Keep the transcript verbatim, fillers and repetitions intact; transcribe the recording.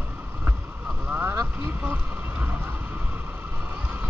A lot of people.